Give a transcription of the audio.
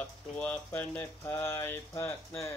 บตั๋วไปในภายภาคหน้